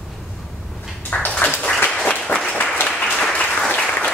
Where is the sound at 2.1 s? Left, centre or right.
Left.